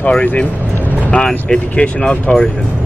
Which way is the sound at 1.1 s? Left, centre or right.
Left.